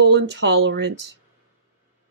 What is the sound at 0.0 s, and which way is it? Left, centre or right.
Speech, right.